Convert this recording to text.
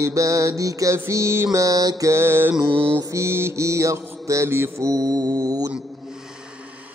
عبادك فيما كانوا فيه يختلفون.